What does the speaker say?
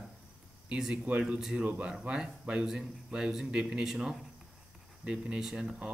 Is equal to 0 bar. Why? By using definition of.